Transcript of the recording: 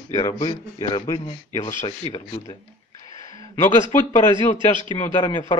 И рабы, и рабыни, и лошаки, и верблюды. Но Господь поразил тяжкими ударами.